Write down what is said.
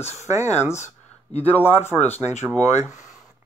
As fans, you did a lot for us, Nature Boy.